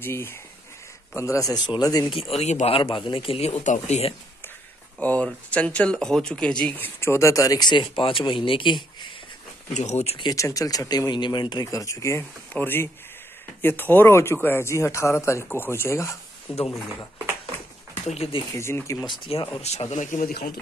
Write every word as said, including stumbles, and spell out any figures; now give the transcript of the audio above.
जी पंद्रह से सोलह दिन की, और ये बाहर भागने के लिए उतावली है। और चंचल हो चुके हैं जी चौदह तारीख से पाँच महीने की जो हो चुकी है। चंचल छठे महीने में एंट्री कर चुके हैं। और जी ये थोर हो चुका है जी, अठारह तारीख को हो जाएगा दो महीने का। तो ये देखिए जिनकी मस्तियाँ और साधना की मैं दिखाऊं तो।